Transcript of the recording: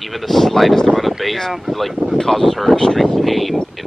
Even the slightest amount of bass like causes her extreme pain.